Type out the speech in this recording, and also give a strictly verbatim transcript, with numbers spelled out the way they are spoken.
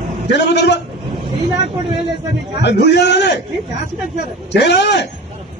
చేయలేకపోతే చేయలేకపోవడం ఏం లేదు సార్, నేను అది నువ్వు చేయాలి. నేను చేస్తున్నాను సార్. చేయాలి.